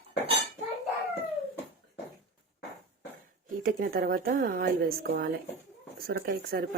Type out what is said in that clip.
Heat ఎక్కిన తర్వాత oil వేసుకోవాలి. సొరకాయకి సరిపడా.